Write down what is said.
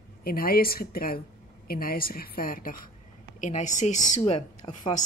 En hy is getrou en hy is regverdig. En hy sê so, hou vas.